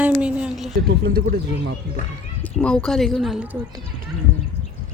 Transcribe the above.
नाही, मी नाही आणलं. ते टोपलं ते कुठे तुझं माप? माऊ खाली घेऊन आले ते होतं.